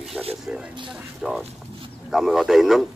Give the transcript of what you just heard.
시작했어요. 저 남해바다에 있는.